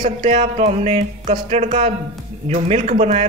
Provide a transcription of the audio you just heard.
सकते हैं आप। तो हमने कस्टर्ड का जो मिल्क बनाया।